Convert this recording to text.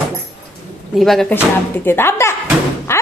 ही बघा कशी आपटे ते आपटा.